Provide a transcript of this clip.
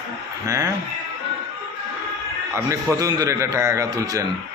হ্যাঁ, আপনি কতদিন ধরে এটা টাকা তুলছেন?